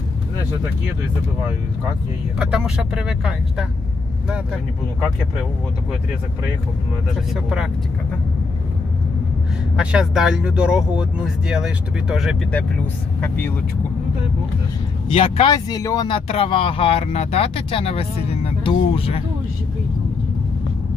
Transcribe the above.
Знаешь, я так еду и забываю, как я ехал. Потому що привикаєш, да. Да. Даже не помню, как я вот такой отрезок проехал, думаю, даже не Це все помню. Практика, да. А зараз дальню дорогу одну зробиш, тобі теж піде плюс в копілочку. Ну, дай бог даже. Яка зелена трава гарна, да, Тетяна Василівна? Дуже. Дощики йдуть.